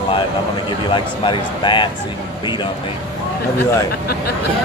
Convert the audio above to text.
Light, and I'm gonna give you like somebody's bat so you can beat on me. I'll be like.